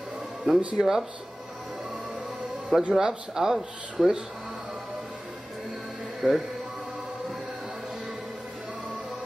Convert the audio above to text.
Let me see your abs. Flex your abs out, squeeze. Good.